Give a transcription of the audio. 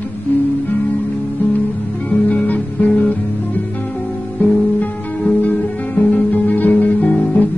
(no speech)